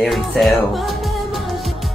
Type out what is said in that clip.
Self.